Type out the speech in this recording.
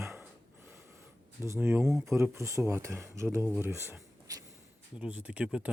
До знайомого перепресувати. Вже договорився. Друзі, таке питання.